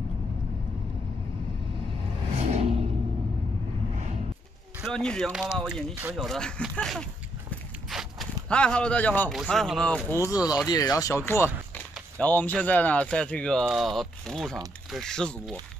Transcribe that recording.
不要逆着阳光吧，我眼睛小小的。嗨，Hello，大家好，我是你们胡子老弟，然后小酷。然后我们现在呢，在这个土路上，这石子路。